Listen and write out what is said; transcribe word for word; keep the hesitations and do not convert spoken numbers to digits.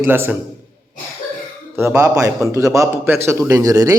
असेल. तुझा बाप आहे, पण तुझ्या बापापेक्षा तू डेंजर आहे रे.